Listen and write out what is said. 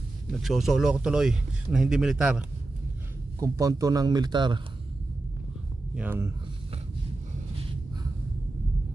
Nagsosolo ako tuloy na hindi militar. Compound to ng militar. Yan.